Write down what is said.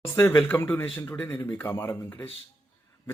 నమస్తే, welcome to nation today. నేను మీ కామారం వెంకటేష్.